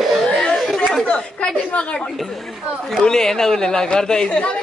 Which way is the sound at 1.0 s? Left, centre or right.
Left.